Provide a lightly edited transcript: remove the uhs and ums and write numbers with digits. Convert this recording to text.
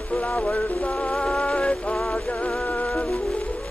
Flowers night again.